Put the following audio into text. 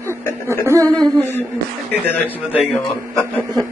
Ito na mo tayo mo.